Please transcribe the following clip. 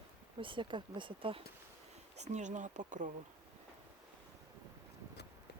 Ось яка висота сніжного покрову.